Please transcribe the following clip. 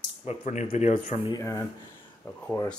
Look for new videos from me, and of course,